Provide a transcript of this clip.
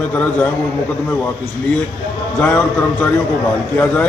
दर्ज हैं वो मुकदमे वापस लिए जाएं और कर्मचारियों को बहाल किया जाए।